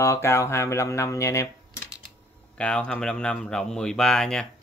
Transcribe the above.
Cao 25 năm nha anh em. Cao 25 năm, rộng 13 nha.